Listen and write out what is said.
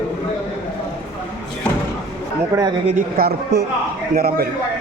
മൂക്കണയാക്കി കറുപ്പ് നിറം വരും.